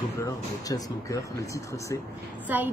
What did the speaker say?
Cover de Chainsmokers. Le titre, c'est Side.